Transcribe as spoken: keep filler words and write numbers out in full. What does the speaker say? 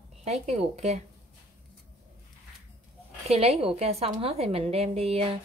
Lấy cái ruột ra. Khi lấy ruột ra xong hết thì mình đem đi.